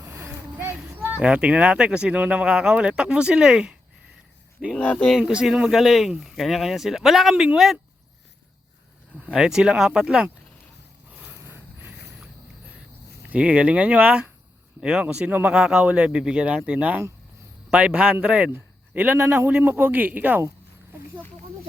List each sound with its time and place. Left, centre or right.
0.0 s a sound: right
1.2 s speech: centre
4.8 s speech: left
5.2 s speech: centre
9.1 s speech: centre
11.3 s a sound: right
13.2 s speech: right
18.9 s speech: right